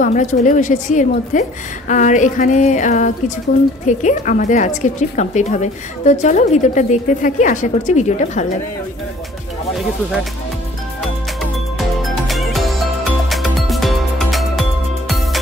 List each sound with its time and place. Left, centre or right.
0.0 s a woman's voice: left
12.0 s music: centre